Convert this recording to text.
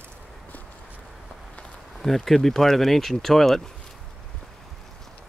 That could be part of an ancient toilet.